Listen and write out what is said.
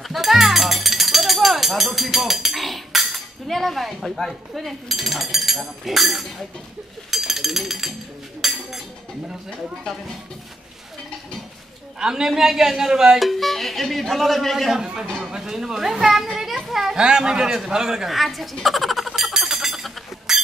দাদা বড় বল। হ্যাঁ তো ঠিক হোক। দুনিয়ালা ভাই। ভাই। শুনেন। আপনি মেয়ে জ্ঞান রে ভাই। এমনি ঠলারে মেয়ে জ্ঞান। রহিম ভাই আপনি রেডি আছেন? হ্যাঁ আমি রেডি আছি, ভালো করে। আচ্ছা ঠিক আছে।